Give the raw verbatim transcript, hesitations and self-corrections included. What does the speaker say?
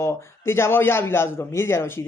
သေချာပေါက်ရပြီလားဆိုတော့မေးစရာတော့ရှိ။